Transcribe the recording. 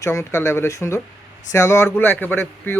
চমৎকার লেভেলের সুন্দর। সালোয়ারগুলো একেবারে পিওর।